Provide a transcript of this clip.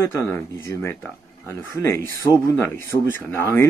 ーターなら20メーター、船1艘分なら1艘分しか投げ